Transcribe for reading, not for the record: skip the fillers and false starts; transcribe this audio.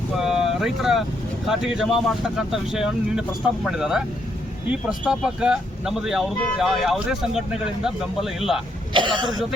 ರೈತರ ಖಾತೆಗೆ ಜಮಾ ಮಾಡ್ತಕ್ಕಂಥ ವಿಷಯವನ್ನು ನಿನ್ನೆ ಪ್ರಸ್ತಾಪ ಮಾಡಿದ್ದಾರೆ. ಈ ಪ್ರಸ್ತಾಪಕ್ಕೆ ನಮ್ಮದು ಯಾವುದೇ ಸಂಘಟನೆಗಳಿಂದ ಬೆಂಬಲ ಇಲ್ಲ. ಅದರ ಜೊತೆ.